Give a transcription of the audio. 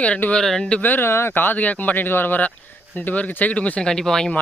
ரெண்டு பேரும் காது கேட்க மாட்டேங்குது வர வர. ரெண்டு பேருக்கு செக்கிட்டு மிஷின் கண்டிப்பாக வாங்கி.